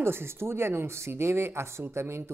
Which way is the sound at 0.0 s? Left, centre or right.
Right.